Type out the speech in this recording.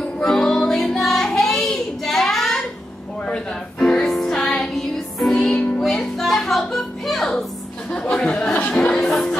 Roll in the hay, Dad! Or the first time you sleep with the help of pills. Or the first